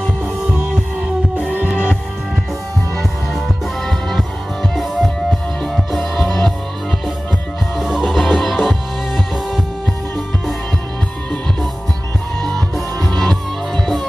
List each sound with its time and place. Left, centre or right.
1.7 s music: left
3.0 s music: centre
7.8 s music: centre
12.4 s music: centre